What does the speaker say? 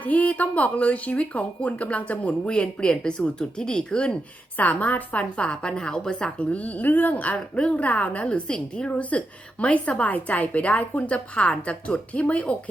ที่ต้องบอกเลยชีวิตของคุณกำลังจะหมุนเวียนเปลี่ยนไปสู่จุดที่ดีขึ้น สามารถฟันฝ่าปัญหาอุปสรรคหรือเรื่องราวนะหรือสิ่งที่รู้สึกไม่สบายใจไปได้ คุณจะผ่านจากจุดที่ไม่โอเค